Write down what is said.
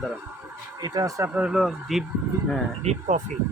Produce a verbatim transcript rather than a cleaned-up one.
এটা আছে আপনার হলো ডিপ হ্যাঁ। Deep coffee.